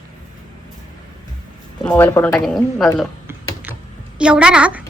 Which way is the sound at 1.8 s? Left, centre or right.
Centre.